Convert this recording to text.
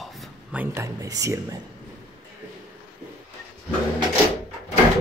Maintained by Sealman.